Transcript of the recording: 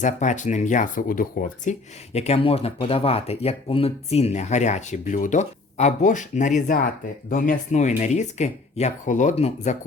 Запечене м'ясо у духовці, яке можна подавати як повноцінне гаряче блюдо, або ж нарізати до м'ясної нарізки як холодну закуску.